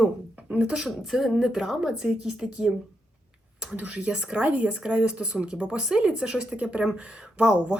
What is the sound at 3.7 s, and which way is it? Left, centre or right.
Speech, right.